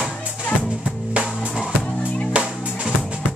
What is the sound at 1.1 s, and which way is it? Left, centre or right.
Music, centre.